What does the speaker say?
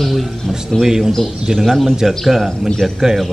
Merestui untuk jenengan menjaga ya Pak.